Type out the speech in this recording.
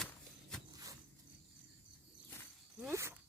หืม